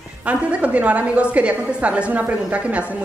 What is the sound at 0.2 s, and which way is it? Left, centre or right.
A woman's voice, centre.